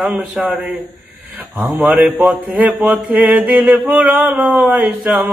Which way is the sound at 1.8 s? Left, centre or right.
Centre.